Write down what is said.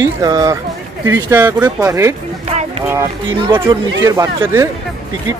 30 টাকা করে per head. আর 3 বছর নিচের বাচ্চাদের টিকিট।